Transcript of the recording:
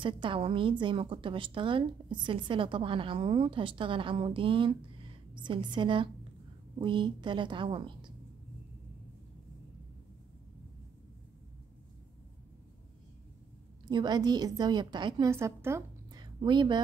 6 عواميد زي ما كنت بشتغل. السلسلة طبعا عمود، هشتغل عمودين، سلسلة وتلات عواميد. يبقى دي الزاوية بتاعتنا ثابتة.